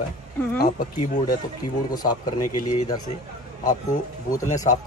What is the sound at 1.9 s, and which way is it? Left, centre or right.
Speech, centre.